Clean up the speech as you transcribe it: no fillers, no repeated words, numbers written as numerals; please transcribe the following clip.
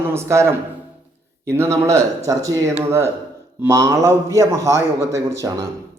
നമസ്കാരം. ഇന്ന് നമ്മൾ ചർച്ച ചെയ്യുന്നത് മാളവ്യ മഹായോഗത്തെക്കുറിച്ചാണ്.